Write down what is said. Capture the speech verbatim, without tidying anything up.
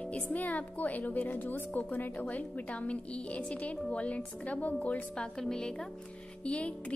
इसमें आपको aloe vera juice, coconut oil, vitamin E acetate, walnut scrub और gold sparkle मिलेगा। ये।